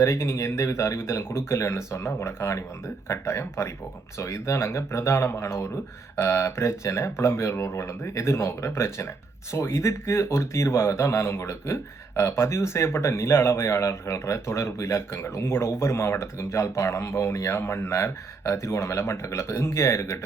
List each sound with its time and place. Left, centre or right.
0.0 s speech: left